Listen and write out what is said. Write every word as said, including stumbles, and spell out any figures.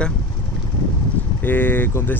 Eh, con